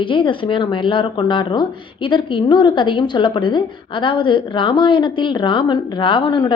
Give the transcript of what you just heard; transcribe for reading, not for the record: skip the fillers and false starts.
விஜயதசமியாக நம்ம எல்லாரும் கொண்டாடுறோம். இதற்கு இன்னொரு கதையும் சொல்லப்படுது. அதாவது ராமாயணத்தில் ராமன் ராவணனுடன்.